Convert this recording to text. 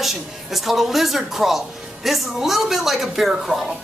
It's called a lizard crawl. This is a little bit like a bear crawl.